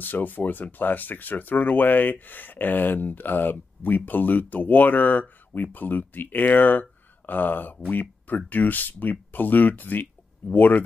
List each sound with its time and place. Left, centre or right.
0.0 s speech: left